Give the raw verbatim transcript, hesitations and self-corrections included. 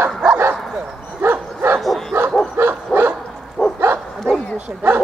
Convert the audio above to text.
А дают завершать, да?